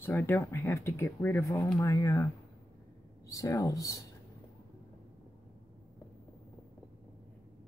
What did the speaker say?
So I don't have to get rid of all my cells.